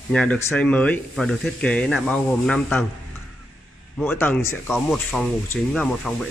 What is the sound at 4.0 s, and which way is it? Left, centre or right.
Speech, centre.